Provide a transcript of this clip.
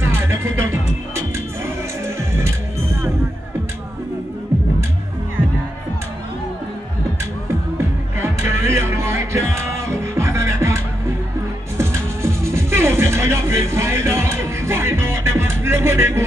They put them. Cranberry and white job. And then they come. Don't say for your place, find out. Find out them a snake when they go.